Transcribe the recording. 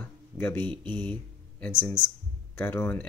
gabii, and since karon.